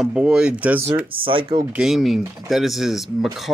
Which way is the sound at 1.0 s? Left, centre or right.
Right.